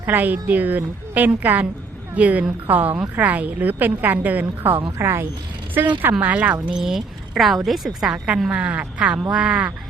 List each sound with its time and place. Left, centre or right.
0.0 s a woman's voice: right
4.9 s speech: right
5.7 s a woman's voice: right
6.7 s speech: centre
8.0 s a woman's voice: centre